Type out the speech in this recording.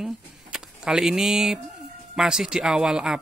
Kali ini masih di awal.